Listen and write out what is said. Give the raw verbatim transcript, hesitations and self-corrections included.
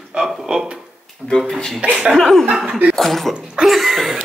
Up, op. Do piči. Kurva.